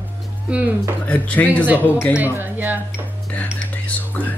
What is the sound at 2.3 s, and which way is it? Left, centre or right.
Speech, right.